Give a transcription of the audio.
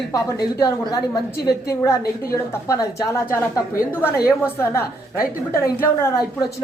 పాప నెగిటివ్ అనుకుంటారు, కానీ మంచి వ్యక్తిని కూడా నెగిటివ్ చేయడం తప్ప, అది చాలా చాలా తప్పు. ఎందుకన్నా ఏమొస్తుందన్న, రైతు బిడ్డ ఇంట్లో ఉన్నాడు ఇప్పుడు వచ్చిన.